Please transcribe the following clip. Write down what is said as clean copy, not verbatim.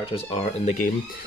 Characters are in the game.